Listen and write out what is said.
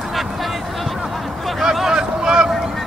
Go, boys, work.